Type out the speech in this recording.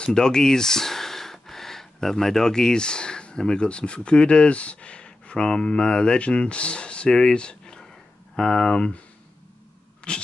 Some doggies. Love my doggies. Then we've got some Fukudas from Legends series. Just